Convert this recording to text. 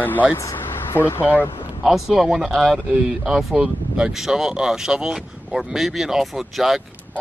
Lights for the car. Also, I want to add a off-road like shovel or maybe an off-road jack.